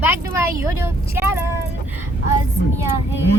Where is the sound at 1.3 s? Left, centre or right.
Left.